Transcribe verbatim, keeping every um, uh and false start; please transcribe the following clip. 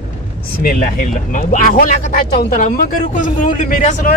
ብስሚላህ አሁን አቅጣጫው እንትና መንገዱ እኮ ዝም ብሎ ሁሉ ሜዳ ስለሆነ።